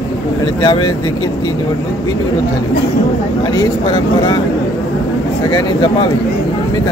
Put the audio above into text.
आणि त्यावेळेस देखील ती निवडणूक बिनविरोध झाली होती. आणि हीच परंपरा सगळ्यांनी जपावी म्हणून मी.